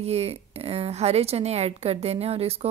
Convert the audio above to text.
ये हरे चने ऐड कर देने और इसको।